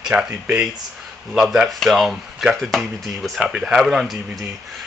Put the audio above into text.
Kathy Bates. Love that film. Got the DVD, was happy to have it on DVD.